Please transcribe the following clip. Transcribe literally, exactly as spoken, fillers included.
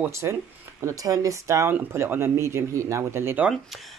Important. I'm gonna turn this down and put it on a medium heat now with the lid on.